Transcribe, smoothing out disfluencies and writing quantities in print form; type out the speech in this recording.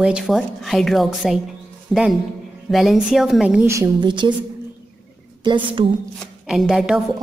for hydroxide. Then valency of magnesium, which is +2, and that of